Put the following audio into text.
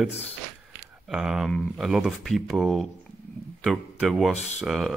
A lot of people, there was